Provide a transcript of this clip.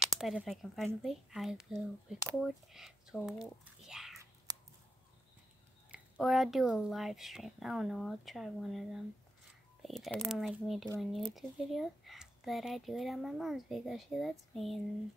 But if I can find a way, I will record. So yeah. Or I'll do a live stream. I don't know. I'll try one of them. But he doesn't like me doing YouTube videos. But I do it on my mom's because she lets me. And